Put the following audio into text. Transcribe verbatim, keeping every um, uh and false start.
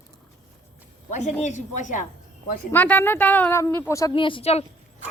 পয়সা নিয়েছি, পয়সা পয়সা। মা টানো টানো, আমি প্রসাদ নিয়ে আসি, চল।